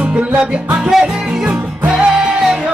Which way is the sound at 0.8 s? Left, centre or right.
Centre.